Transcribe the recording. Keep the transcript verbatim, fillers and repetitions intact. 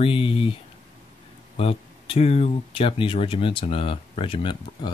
Three, well, two Japanese regiments and a regiment uh,